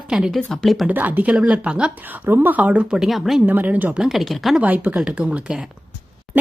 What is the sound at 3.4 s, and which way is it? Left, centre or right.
Speech, right.